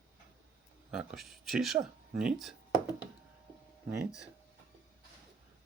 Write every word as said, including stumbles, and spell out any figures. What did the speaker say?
Jakoś cisza? Nic? Nic?